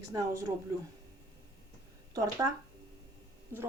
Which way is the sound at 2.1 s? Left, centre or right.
Centre.